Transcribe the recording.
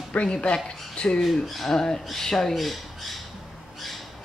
Bring you back to show you.